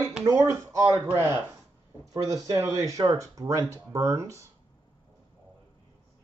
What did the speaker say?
North autograph for the San Jose Sharks, Brent Burns.